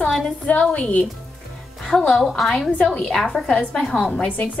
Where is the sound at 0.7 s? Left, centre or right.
Left.